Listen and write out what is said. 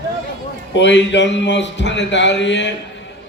ওই জন্মস্থানে দাঁড়িয়ে।